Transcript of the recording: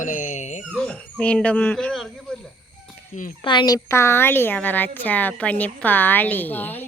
വീണ്ടും പണിപ്പാളി അവറച്ച പണിപ്പാളി.